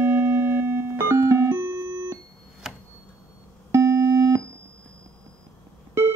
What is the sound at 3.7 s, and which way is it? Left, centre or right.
Busy signal, right.